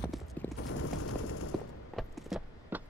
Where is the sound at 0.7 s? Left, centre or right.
Left.